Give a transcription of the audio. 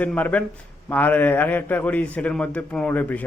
মারবেন, আর এক একটা করে সেটের মধ্যে 15 রেপিটেশন।